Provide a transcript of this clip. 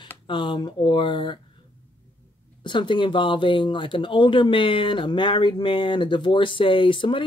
Or something involving like an older man, a married man, a divorcee, somebody